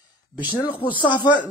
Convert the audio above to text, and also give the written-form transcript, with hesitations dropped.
باش نلقوا الصحفة.